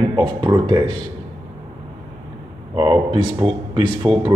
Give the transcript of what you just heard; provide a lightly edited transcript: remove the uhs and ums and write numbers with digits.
Of protest or peaceful.